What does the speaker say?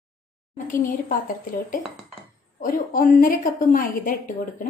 നമുക്കിനി ഒരു പാത്രത്തിലോട്ട് ഒരു 1.5 കപ്പ് മൈദ ഇട്ട് കൊടുക്കണം.